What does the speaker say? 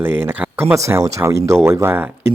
เลนะครับเขามาแซวชาวอินโดไว้ว่าอิน